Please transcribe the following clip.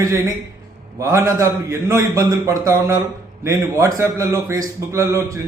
అయినాయి. వాహనదారులు ఎన్నో ఇబ్బందులు పడతా ఉన్నారు. నేను వాట్సాప్లలో, ఫేస్బుక్లలో.